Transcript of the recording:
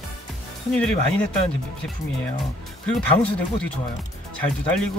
손님들이 많이 냈다는 제품이에요. 그리고 방수되고 되게 좋아요. 잘도 달리고.